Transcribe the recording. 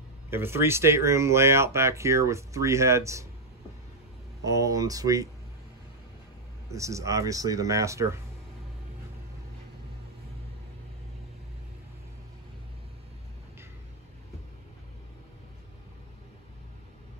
You have a 3 stateroom layout back here with 3 heads, all en suite. This is obviously the master.